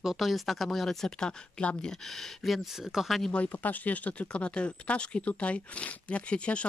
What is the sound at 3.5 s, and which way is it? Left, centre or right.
Speech, left.